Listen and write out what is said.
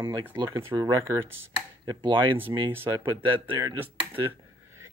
I'm like looking through records, it blinds me, so I put that there just to